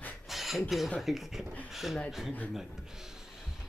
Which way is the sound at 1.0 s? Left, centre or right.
Centre.